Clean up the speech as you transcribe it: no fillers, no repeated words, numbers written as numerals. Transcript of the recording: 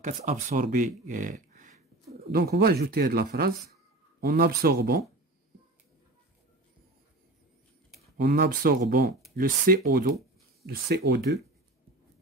كت absorber. Donc on va ajouter la phrase: en absorbant le CO2, le CO2.